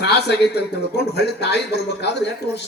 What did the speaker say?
ತ್ರಾಸ ಆಗೈತೆ ಅಂತ ತಿಳ್ಕೊಂಡು ಹೊಳ್ಳಿ ತಾಯಿ ಬರ್ಬೇಕಾದ್ರೆ ಎಷ್ಟು ವರ್ಷ.